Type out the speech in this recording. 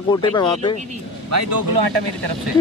कोटे पे वहाँ पे। भाई 2 किलो आटा मेरी तरफ से।